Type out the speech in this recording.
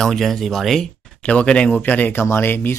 လောင်ကျွမ်းစေပါတယ်။လက်ဝါးကပ်တိုင်ကိုပြတဲ့အခါမှာလည်းမီး